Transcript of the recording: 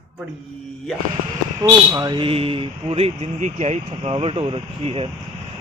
बढ़िया। ओ भाई पूरी दिन की क्या ही थकावट हो रखी है।